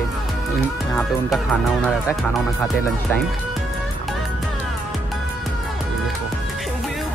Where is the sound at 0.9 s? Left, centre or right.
Centre.